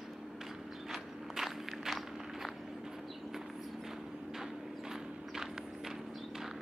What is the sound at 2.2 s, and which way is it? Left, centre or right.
Walk, centre.